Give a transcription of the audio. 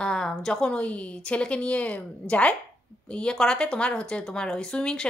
যখন ওই ছেলেকে নিয়ে যায় ইয়ে করাতে, তোমার হচ্ছে তোমার ওই সুইমিং।